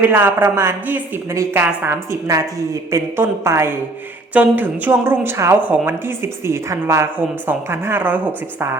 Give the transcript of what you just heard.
เวลาประมาณ 20:30 น.เป็นต้นไป จนถึงช่วงรุ่งเช้าของวันที่ 14 ธันวาคม 2563